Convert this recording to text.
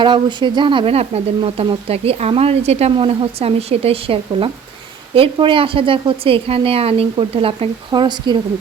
অবশ্যই জানাবেন আপনাদের মতামতটা কি। আমার যেটা মনে হচ্ছে আমি সেটাই শেয়ার করলাম। এরপরে আসা যাক হচ্ছে এখানে আর্নিং করতে হলে আপনাকে খরচ কীরকম।